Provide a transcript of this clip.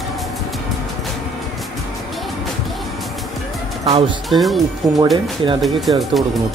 ആവശ്യത്തിന് ഉപ്പും കൂടെ ഇതിനകത്തേക്ക് ചേർത്ത് കൊടുക്കുന്നു.